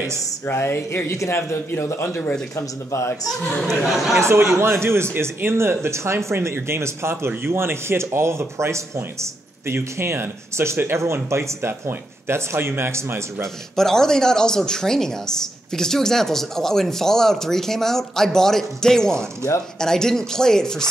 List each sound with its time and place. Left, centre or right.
0.5 s speech: left
1.0 s speech: left
1.8 s a man's voice: left
2.5 s speech: left
3.8 s speech: centre
4.2 s speech: right
13.7 s speech: centre